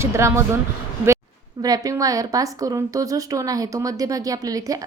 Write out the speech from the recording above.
छिद्रामधून wrapping wire pass करून तो जो स्टोन आहे तो मध्यभागी आपल्याला इथे.